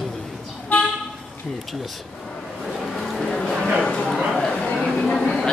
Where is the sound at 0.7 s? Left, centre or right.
Left.